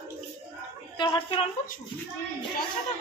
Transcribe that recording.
তোর hotspot on করছো? চলছে তো।